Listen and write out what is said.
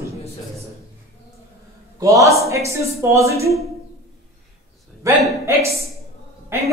Yes, sir. Cos x is positive when x angle.